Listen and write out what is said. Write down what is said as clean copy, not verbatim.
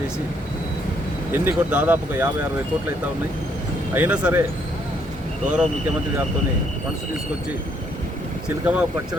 చేసి ఎన్ని కోట్లు దాదాపు ఒక 50-60 కోట్లు అవుతా ఉన్నాయి. అయినా సరే గౌరవ ముఖ్యమంత్రి గారితో ఫండ్స్ తీసుకొచ్చి చిలకవాగు.